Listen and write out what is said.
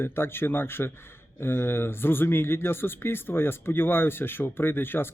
Так чи інакше зрозумілі для суспільства. Я сподіваюся, що прийде час,